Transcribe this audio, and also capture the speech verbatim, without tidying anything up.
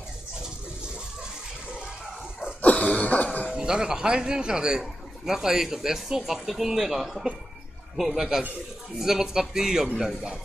誰か配信者で仲いい人別荘買ってくんねえかな。もうなんか、いつでも使っていいよみたいな。